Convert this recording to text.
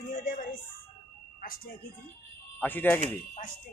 80 টাকা কেজি। 80 টাকা কেজি। 5।